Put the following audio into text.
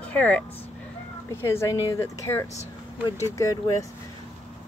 Carrots, because I knew that the carrots would do good with